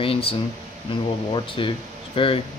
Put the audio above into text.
Marines in World War II. It's very,